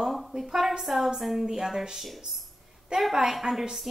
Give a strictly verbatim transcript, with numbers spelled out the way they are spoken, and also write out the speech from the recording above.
We put ourselves in the other's shoes, thereby understanding.